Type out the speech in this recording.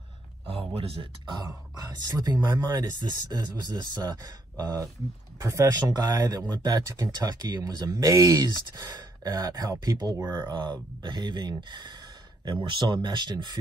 Oh, what is it? Oh, it's slipping my mind. It was this professional guy that went back to Kentucky and was amazed at how people were behaving and were so enmeshed in